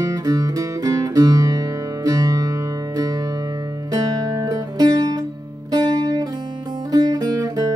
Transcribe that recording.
(no speech)